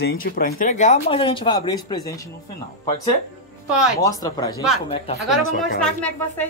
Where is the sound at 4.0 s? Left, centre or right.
Centre.